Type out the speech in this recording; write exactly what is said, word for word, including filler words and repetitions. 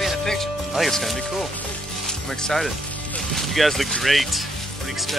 I think it's gonna be cool. I'm excited. You guys look great. What do you expect?